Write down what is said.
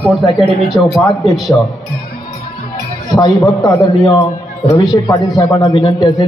Sports अकॅडमीचे उपाध्यक्ष साई भक्त आदरणीय रविशेठ पाटील साहेबांना विनंती असेल.